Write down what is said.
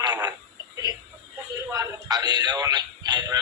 அது ஏதோ ஒன்று.